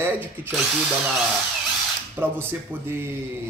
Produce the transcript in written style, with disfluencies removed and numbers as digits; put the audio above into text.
que te ajuda para você poder.